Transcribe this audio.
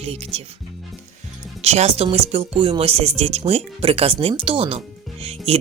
Конфліктів. Часто ми спілкуємося з дітьми приказним тоном. І